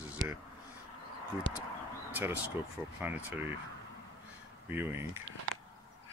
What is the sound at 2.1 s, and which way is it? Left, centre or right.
Speech, centre.